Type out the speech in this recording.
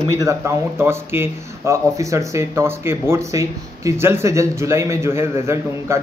उम्मीद रखता हूँ टॉस के ऑफिसर से, टॉस के बोर्ड से कि जल्द से जल्द जुलाई में जो है रिजल्ट उनका।